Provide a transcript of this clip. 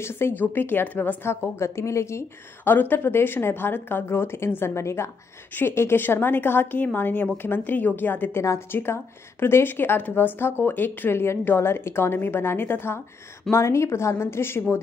से यूपी की अर्थव्यवस्था को गति मिलेगी और उत्तर प्रदेश नए भारत का ग्रोथ इंजन बनेगा। श्री ए.के. शर्मा ने कहा कि माननीय मुख्यमंत्री योगी आदित्यनाथ जी का प्रदेश की अर्थव्यवस्था को 1 trillion dollar economy बनाने तथा माननीय प्रधानमंत्री श्री मोदी।